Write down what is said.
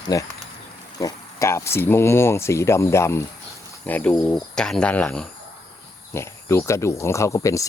นะ กาบสีม่วงๆสีดำๆนะดูก้านด้านหลัง เนี่ยดูกระดูกของเขาก็เป็นส